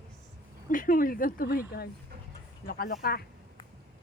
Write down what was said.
Welcome to my guys. Loka-loka.